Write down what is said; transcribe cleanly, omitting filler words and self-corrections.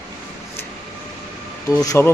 তো।